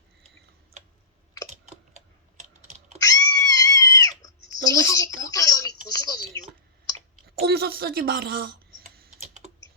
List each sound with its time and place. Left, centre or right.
1.6 s typing: right
2.4 s computer keyboard: right
3.0 s pig: centre
4.7 s a woman's voice: centre
5.2 s a sound: centre
7.4 s speech: right
8.8 s typing: right